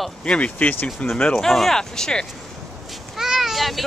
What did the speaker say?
You're gonna be feasting from the middle, huh? Oh yeah, for sure. Hi. Yeah, me.